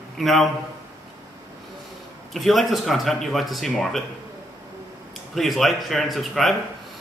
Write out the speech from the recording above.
Now, if you like this content and you'd like to see more of it, please like, share, and subscribe.